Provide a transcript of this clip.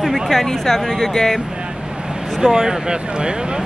McKennie's having a good game. Scored. Our best player, though?